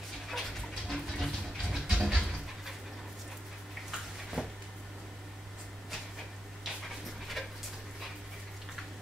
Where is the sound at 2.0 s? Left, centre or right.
Centre.